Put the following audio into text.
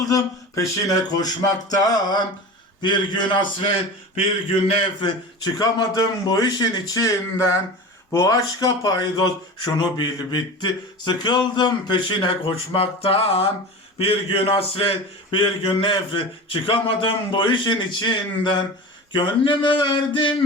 Peşine koşmaktan. Bir gün hasret, bir gün nefret, çıkamadım bu işin içinden. Bu aşka paydos, şunu bil bitti, sıkıldım peşine koşmaktan. Bir gün hasret, bir gün nefret, çıkamadım bu işin içinden. Gönlümü verdim.